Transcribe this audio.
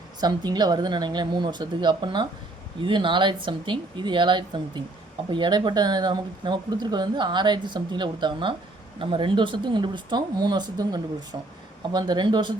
சம்திங்கில் வருதுன்னு நினைங்களேன் 3 வருஷத்துக்கு. அப்படின்னா இது 4000 சம்திங், இது 7000 சம்திங். அப்போ இடைப்பட்ட நமக்கு கொடுத்துருக்கிறது வந்து 6000 சம்திங்கில் கொடுத்தாங்கன்னா நம்ம 2 வருஷத்துக்கும் கண்டுபிடிச்சிட்டோம், 3 வருஷத்துக்கும் கண்டுபிடிச்சிட்டோம். அப்போ அந்த 2 வருஷத்துக்கு.